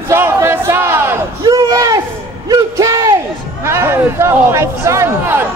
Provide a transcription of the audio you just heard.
Off Assad! US! UK! Hands off my son!